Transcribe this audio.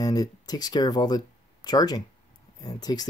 And it takes care of all the charging and takes